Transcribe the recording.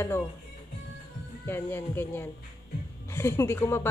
Ano? Yan, yan, ganyan. Hindi ko.